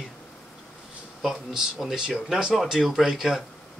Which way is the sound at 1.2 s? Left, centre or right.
Centre.